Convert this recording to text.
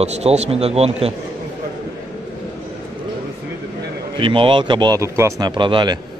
Вот стол с медогонкой. Кремовалка была тут классная, продали.